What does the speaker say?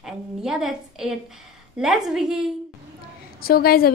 And yeah, that's it. Let's begin. So guys,